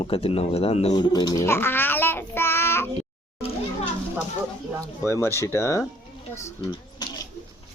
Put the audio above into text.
ముక్క తిన్నావు కదా, అందరూ ఊడిపోయింది కదా. OMR షీటా?